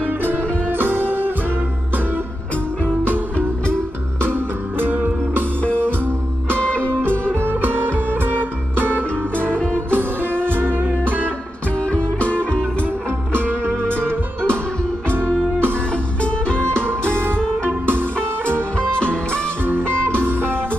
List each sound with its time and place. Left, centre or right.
0.0 s music: right
4.7 s music: right
6.6 s music: left
7.3 s music: right
9.6 s music: centre
10.4 s music: right
11.8 s music: left
13.3 s music: right
15.0 s music: right
16.2 s music: left
16.7 s music: right
18.8 s music: left
20.2 s music: right